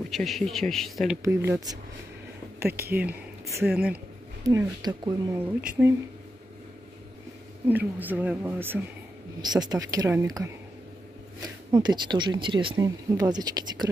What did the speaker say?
Чаще и чаще стали появляться такие цены. Ну и вот такой молочный. Розовая ваза. Состав керамика. Вот эти тоже интересные вазочки.